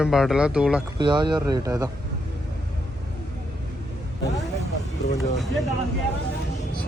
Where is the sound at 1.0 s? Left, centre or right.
Centre.